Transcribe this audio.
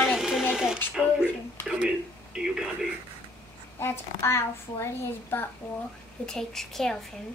To make an explosion. Alfred, come in. Do you copy? That's Alfred, his butler, who takes care of him.